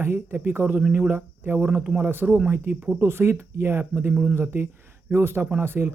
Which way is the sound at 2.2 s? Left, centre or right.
Right.